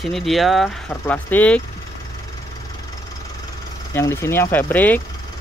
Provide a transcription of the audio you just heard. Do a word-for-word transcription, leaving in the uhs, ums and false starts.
Sini dia hard plastik. Yang di sini yang fabric.